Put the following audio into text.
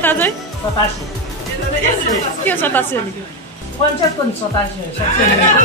चाहिँ 87। के हो 87 भनेको? पञ्चायतको नि 87।